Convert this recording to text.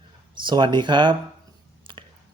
สวัสดีครับ